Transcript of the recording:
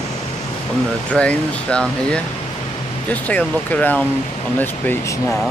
Under the drains down here. Just take a look around on this beach now.